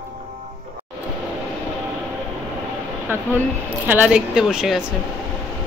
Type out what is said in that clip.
এখন খেলা দেখতে বসে গেছে।